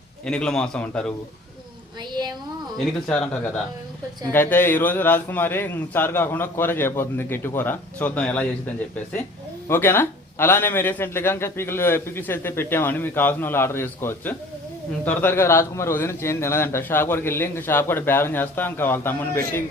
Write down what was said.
ఎన్నికల మాంసం అంటారు, అయ్యేమో ఎన్నికల చారు అంటారు కదా. ఇంకైతే ఈ రోజు రాజకుమారి చారు కాకుండా కూర చేయబోతుంది, గట్టి కూర. చూద్దాం ఎలా చేసిద్దని చెప్పేసి, ఓకేనా? అలానే మీరు రీసెంట్లీగా ఇంకా పికిల్స్ అయితే పెట్టామని మీకు కావాల్సిన వాళ్ళు ఆర్డర్ చేసుకోవచ్చు. త్వరగా రాజకుమారి ఉదయం చేయండి ఎలాగంటే షాప్ కాడికి వెళ్ళి ఇంకా షాప్ కాడ బేరం చేస్తా, ఇంకా వాళ్ళ తమ్ముని పెట్టి.